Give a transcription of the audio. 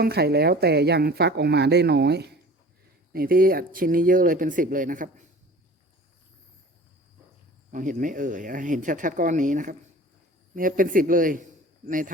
ไข่แล้วแต่ยังฟักออกมาได้น้อย นี่ที่ชิ้นนี้เยอะเลยเป็น10เลยนะครับ มองเห็นไหมเอ่ยเห็นชัดๆก้อนนี้นะครับ เนี่ยเป็น10เลยใน